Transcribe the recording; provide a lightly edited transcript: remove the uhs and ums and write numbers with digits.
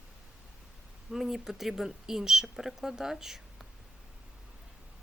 Мені потрібен інший перекладач.